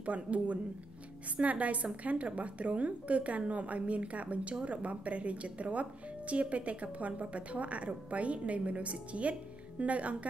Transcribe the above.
2004។ ស្នាដៃសំខាន់របស់ទ្រង់គឺការនាំឲ្យមានការបញ្ចូលរបាំព្រះរាជទ្រព្យជាបេតិកភណ្ឌវប្បធម៌អរូបីនៃមនុស្សជាតិនៅអង្គ